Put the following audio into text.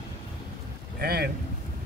And.